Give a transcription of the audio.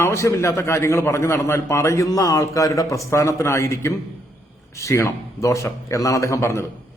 ആവശ്യമില്ലാത്ത കാര്യങ്ങൾ പറഞ്ഞു നടന്നാൽ പറയുന്ന ആൾക്കാരുടെ പ്രസ്ഥാനത്തിനായിരിക്കും ക്ഷീണം, ദോഷം എന്നാണ് അദ്ദേഹം പറഞ്ഞത്.